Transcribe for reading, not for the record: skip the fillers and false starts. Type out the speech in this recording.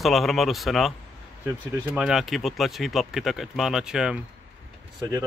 Dostala hromadu sena, že přijde, že má nějaký otlačený tlapky, tak ať má na čem sedět.